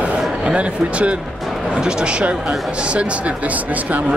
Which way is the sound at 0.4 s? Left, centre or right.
Right.